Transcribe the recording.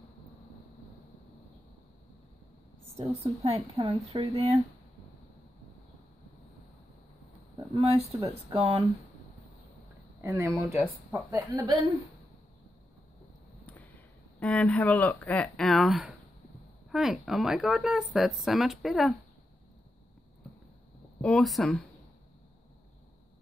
Still some paint coming through there, but most of it's gone. And then we'll just pop that in the bin and have a look at our paint. Oh my goodness, that's so much better. Awesome.